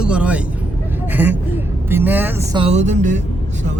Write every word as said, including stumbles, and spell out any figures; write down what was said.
കുറവായി. പിന്നെ സൗദ് ഉണ്ട്. സൗദ്.